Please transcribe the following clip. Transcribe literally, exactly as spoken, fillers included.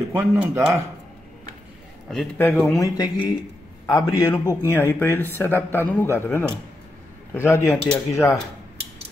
Quando não dá, a gente pega um e tem que abrir ele um pouquinho aí para ele se adaptar no lugar, tá vendo? Eu já adiantei aqui, já.